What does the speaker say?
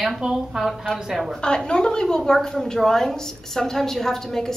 How does that work? Normally we'll work from drawings. Sometimes you have to make a